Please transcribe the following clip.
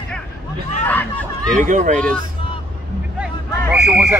Here we go, Raiders. I'm not sure what's